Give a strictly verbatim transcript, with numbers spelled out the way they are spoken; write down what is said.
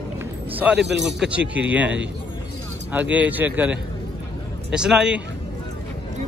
सारी बिल्कुल कच्ची खीरियाँ हैं जी। आगे चेक करें इसना जी।